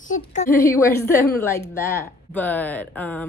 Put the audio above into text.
He wears them like that. But